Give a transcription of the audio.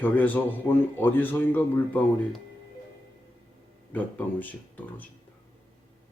벽에서 혹은 어디서인가 물방울이 몇 방울씩 떨어진다.